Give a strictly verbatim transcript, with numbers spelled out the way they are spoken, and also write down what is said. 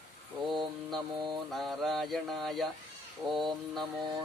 ಓಂ ನಮೋ ನಾರಾಯಣಾಯ. ಓಂ ನಮೋ.